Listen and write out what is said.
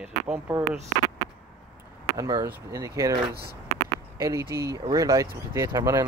Bumpers and mirrors with indicators, LED rear lights with the daytime running.